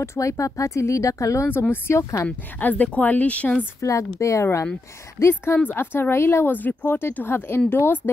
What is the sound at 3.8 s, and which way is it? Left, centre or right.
Speech, left.